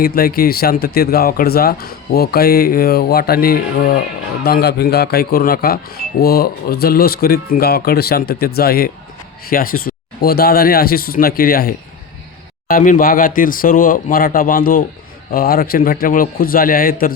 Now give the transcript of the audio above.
सांगितलं आहे की शांततेत गावाकडे जा व काही वाटाने दंगाफिंगा काही करू नका व जल्लोष करीत गावाकडे शांततेत जा, हे अशी व दादाने अशी सूचना केली आहे. ग्रामीण भागातील सर्व मराठा बांधव आरक्षण भेटल्यामुळे खुश झाले आहेत. तर.